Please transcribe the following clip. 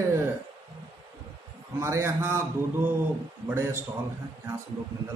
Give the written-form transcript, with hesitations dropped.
हमारे यहाँ दो दो बड़े स्टॉल हैं जहाँ से लोग मिनरल।